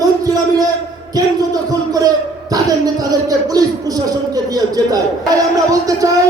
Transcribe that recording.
মন্ত্রীরা মিলে কেন্দ্র দখল করে তাদের নেতাদেরকে পুলিশ প্রশাসনকে দিয়ে জেতায়। তাই আমরা বলতে চাই।